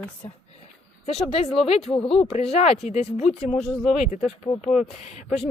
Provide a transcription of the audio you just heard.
Це щоб десь зловити в углу, прижати і десь в будці можу зловити. Тож по.